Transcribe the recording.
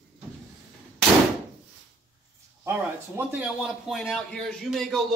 All right, so one thing I want to point out here is you may go look